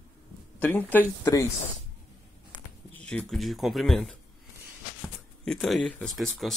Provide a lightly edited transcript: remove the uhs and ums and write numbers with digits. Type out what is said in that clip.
33 de comprimento. E tá aí a especificação.